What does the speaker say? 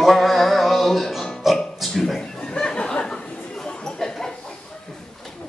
World. Excuse me.